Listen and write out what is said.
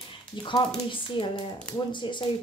You can't reseal it. Once it's open,